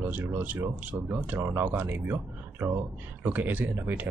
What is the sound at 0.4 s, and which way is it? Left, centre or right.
Speech, right.